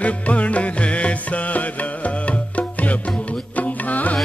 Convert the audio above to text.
अर्पण है सारा। प्रभु तुम्हारा।